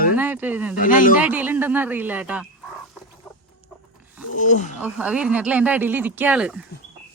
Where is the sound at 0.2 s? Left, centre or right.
Centre.